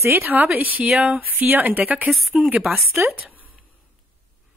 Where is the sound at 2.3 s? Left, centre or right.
Right.